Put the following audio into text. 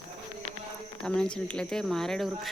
గమనించినట్లయితే మారేడు వృక్షం.